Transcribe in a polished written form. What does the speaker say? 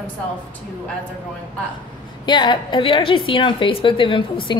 Themselves to as they're growing up. Yeah, have you actually seen on Facebook they've been posting